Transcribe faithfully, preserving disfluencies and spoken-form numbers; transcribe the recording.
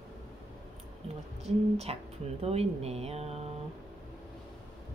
멋진 작품도 있네요.